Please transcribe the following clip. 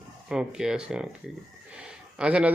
Okay ആശാൻ, okay ആശാൻ. അത്.